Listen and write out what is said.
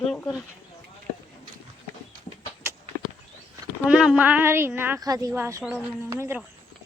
કરો. હમણાં મારી નાખાતી વાસળો મને મિત્રો.